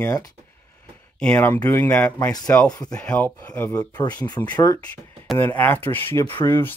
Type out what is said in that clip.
it. And I'm doing that myself with the help of a person from church. And then after she approves